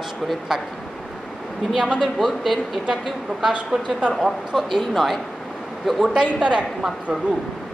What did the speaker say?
করে থাকি। তিনি আমাদের বলতেন, এটা কেউ প্রকাশ করছে তার অর্থ এই নয় যে ওটাই তার একমাত্র রূপ।